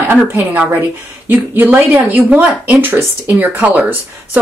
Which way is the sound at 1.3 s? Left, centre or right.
Right.